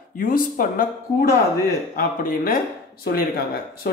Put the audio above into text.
Use பண்ணக்கூடாது அப்படின்னு சொல்லியிருக்காங்க. ஸோ.